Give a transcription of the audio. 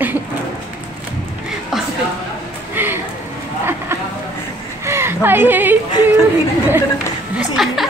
I hate you.